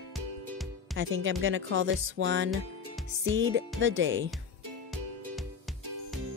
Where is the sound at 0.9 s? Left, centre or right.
Right.